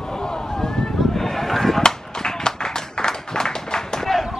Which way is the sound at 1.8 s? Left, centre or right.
Centre.